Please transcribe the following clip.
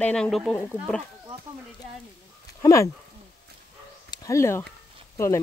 Dahil nang dupong ukubra. Haman. Hello. Wala na.